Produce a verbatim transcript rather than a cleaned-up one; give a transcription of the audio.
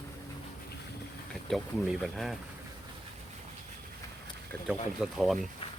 กระจกมันมีปัญหา กระจกมันสะท้อน